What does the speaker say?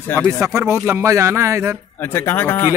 अभी सफर बहुत लंबा जाना है इधर। अच्छा, कहाँ कहाँ?